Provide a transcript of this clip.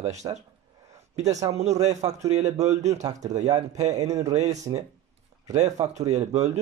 Arkadaşlar. Bir de sen bunu R faktöriyele böldüğün takdirde, yani Pn'in R'sini R faktöriyele böldüğün